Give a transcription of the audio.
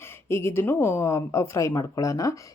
ಈಗ ಇದನ್ನು ಫ್ರೈ ಮಾಡ್ಕೊಳ್ಳೋಣ.